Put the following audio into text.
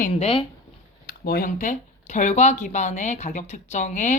인데 뭐 형태? 결과 기반의 가격 책정의.